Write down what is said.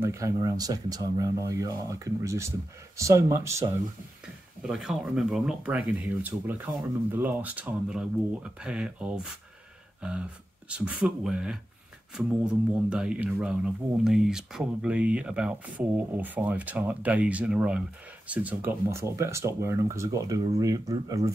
They came around second time round, I couldn't resist them. So much so that I can't remember, I'm not bragging here at all, but I can't remember the last time that I wore a pair of some footwear for more than one day in a row. And I've worn these probably about 4 or 5 days in a row since I've got them. I thought I better stop wearing them because I've got to do a review.